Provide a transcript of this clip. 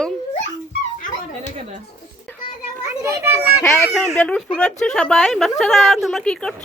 হ্যাঁ, এখানে বেলুন ফুলাচ্ছে সবাই। বাচ্চারা, তোমরা কি করছো?